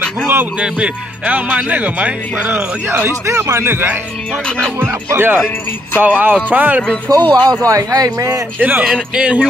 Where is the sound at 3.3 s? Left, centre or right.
Right.